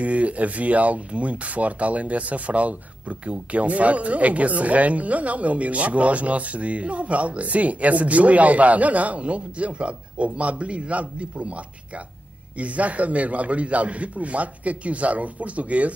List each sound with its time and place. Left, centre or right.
0.0 s speech: right